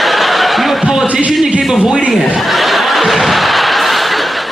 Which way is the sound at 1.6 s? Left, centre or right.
Centre.